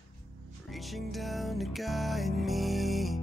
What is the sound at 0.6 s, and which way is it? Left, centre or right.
Music, centre.